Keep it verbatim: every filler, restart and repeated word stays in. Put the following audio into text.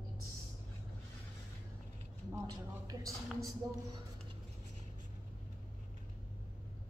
It's not a rocket science though.